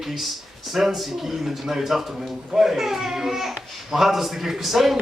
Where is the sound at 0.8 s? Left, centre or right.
Centre.